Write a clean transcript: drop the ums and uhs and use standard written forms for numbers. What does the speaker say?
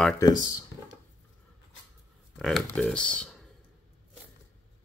This. I have this.